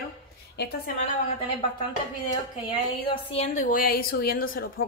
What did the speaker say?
Esta semana van a tener bastantes videos que ya he ido haciendo y voy a ir subiéndoselos poco.